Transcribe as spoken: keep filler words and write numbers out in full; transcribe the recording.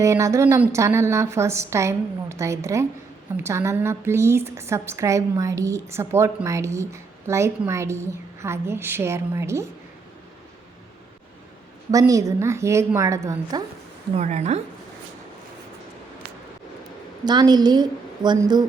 ನೀವೇನಾದರೂ ನಮ್ಮ ಚಾನಲ್ನ ಫಸ್ಟ್ ಟೈಮ್ ನೋಡ್ತಾ ಇದ್ದರೆ ನಮ್ಮ ಚಾನಲ್ನ ಪ್ಲೀಸ್ ಸಬ್ಸ್ಕ್ರೈಬ್ ಮಾಡಿ, ಸಪೋರ್ಟ್ ಮಾಡಿ, ಲೈಕ್ ಮಾಡಿ, ಹಾಗೆ ಶೇರ್ ಮಾಡಿ. ಬನ್ನಿ, ಇದನ್ನು ಹೇಗೆ ಮಾಡೋದು ಅಂತ ನೋಡೋಣ. ನಾನಿಲ್ಲಿ ಒಂದು.